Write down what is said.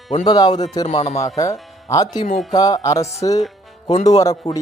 ஒன்பதாவது தீர்மானமாக அதிமுக அரசு கொண்டு வரக்கூடிய.